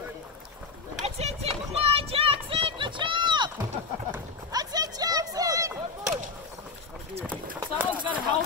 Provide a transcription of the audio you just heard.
That's it, take a bye, Jackson. Good job. That's it, Jackson. Someone's gotta help.